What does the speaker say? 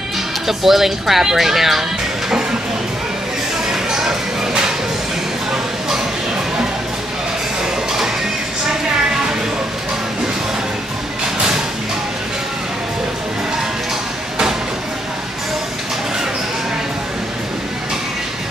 The boiling crab right now.